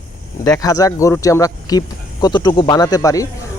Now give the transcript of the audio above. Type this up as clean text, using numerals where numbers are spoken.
দেখা যাক গরুটি আমরা কতটুকু বানাতে পারি।